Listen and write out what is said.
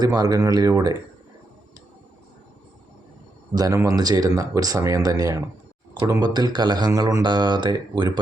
മാർഗങ്ങളിലൂടെ ധനം വന്നു ചേരുന്ന ഒരു സമയം തന്നെയാണ്. കുടുംബത്തിൽ കലഹങ്ങളുണ്ടാകാതെ ഒരു.